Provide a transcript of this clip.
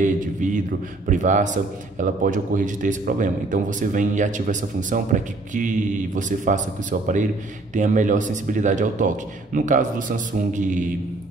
De vidro, privaça, ela pode ocorrer de ter esse problema. Então você vem e ativa essa função para que você faça que o seu aparelho tenha melhor sensibilidade ao toque. No caso do Samsung